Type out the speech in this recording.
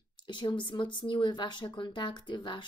się wzmocniły Wasze kontakty,